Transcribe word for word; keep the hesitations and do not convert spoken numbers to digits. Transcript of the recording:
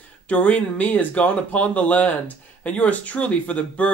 Doreen and me is gone upon the land, and yours truly for the bird.